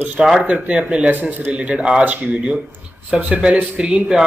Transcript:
तो स्टार्ट करते हैं अपने लेसन से रिलेटेड आज की वीडियो। सबसे पहले स्क्रीन पे।